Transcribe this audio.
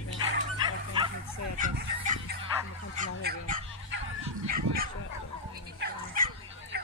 Jag kan liksom inte säga att jag kommer komma ihåg igen.